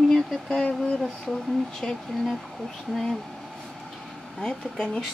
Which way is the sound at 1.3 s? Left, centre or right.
Centre.